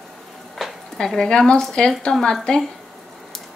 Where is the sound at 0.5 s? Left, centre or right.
Centre.